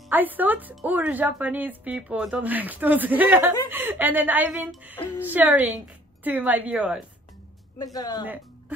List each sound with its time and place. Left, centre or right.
0.1 s a woman's voice: centre
7.8 s speech: centre
8.3 s music: centre